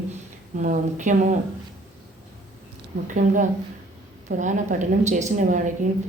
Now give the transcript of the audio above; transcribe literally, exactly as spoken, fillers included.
ముఖ్యము. ముఖ్యంగా పురాణ పఠనం చేసిన వాడికి.